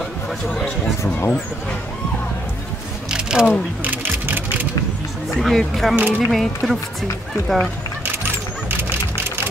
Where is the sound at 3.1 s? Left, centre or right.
Centre.